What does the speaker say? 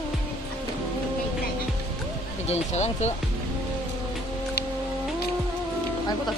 Bikin selang chu. Ai, ko ta.